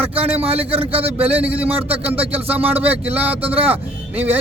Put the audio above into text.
ಕಾರ್ಖಾನೆ ಮಾಲೀಕರನ್ನ ಕದ ಬೆಲೆ ನಿಗದಿ ಮಾಡ್ತಕ್ಕಂಥ ಕೆಲಸ ಮಾಡ್ಬೇಕಿಲ್ಲ ಅಂತಂದ್ರೆ ನೀವು.